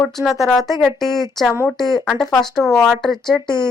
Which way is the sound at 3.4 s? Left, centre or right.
Left.